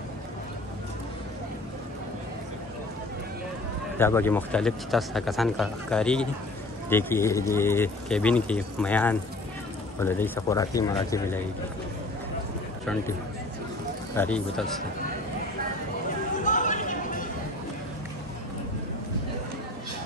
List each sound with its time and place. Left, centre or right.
4.0 s speech: centre
14.1 s speech: centre
16.4 s chatter: left